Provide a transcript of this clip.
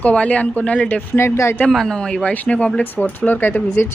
కోవాలి అనుకున్న వాళ్ళు డెఫినెట్గా అయితే మనం ఈ వైష్ణవి కాంప్లెక్స్ ఫోర్త్ ఫ్లోర్కి అయితే విజిట్.